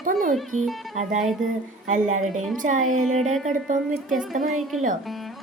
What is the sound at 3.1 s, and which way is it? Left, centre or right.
Speech, centre.